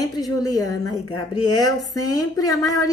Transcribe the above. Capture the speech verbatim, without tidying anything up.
Sempre Juliana e Gabriel, sempre a maioria.